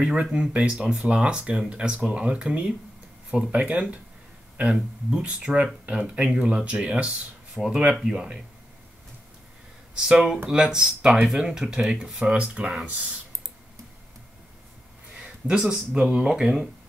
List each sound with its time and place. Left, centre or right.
0.0 s speech: centre
9.9 s speech: centre
12.4 s speech: centre
15.1 s a sound: centre
15.6 s speech: centre